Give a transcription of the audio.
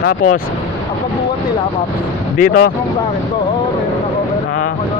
Tapos, Ang pagbuhat nila, Paps. Dito? Kung bakit to? Oo, meron ako. Meron ako.